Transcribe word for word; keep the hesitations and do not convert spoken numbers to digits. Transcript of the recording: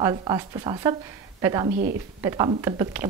አስተሳሰብ በጣም ይሄ በጣም ጥብቅ።